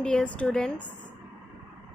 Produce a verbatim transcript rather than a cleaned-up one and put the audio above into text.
Dear students.